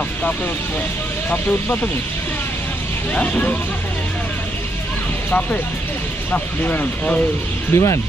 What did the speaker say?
কাপে উঠবা তুমি? হ্যাঁ, কাপে না, বিমান। বিমান।